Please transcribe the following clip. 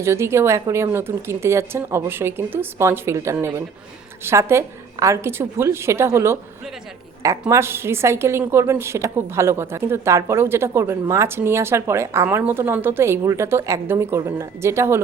যদি কেউ অ্যাকোয়ারিয়াম নতুন কিনতে যাচ্ছেন অবশ্যই কিন্তু স্পঞ্জ ফিল্টার নেবেন। সাথে আর কিছু ভুল, সেটা হলো এক মাস রিসাইকেলিং করবেন, সেটা খুব ভালো কথা, কিন্তু তারপরেও যেটা করবেন, মাছ নিয়ে আসার পরে আমার মতন অন্তত এই ভুলটা তো একদমই করবেন না। যেটা হলো